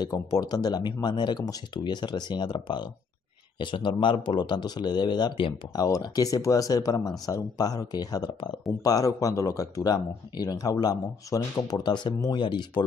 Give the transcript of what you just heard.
Se comportan de la misma manera como si estuviese recién atrapado. Eso es normal, por lo tanto se le debe dar tiempo. Ahora, ¿qué se puede hacer para amansar un pájaro que es atrapado? Un pájaro, cuando lo capturamos y lo enjaulamos, suelen comportarse muy arisco. Por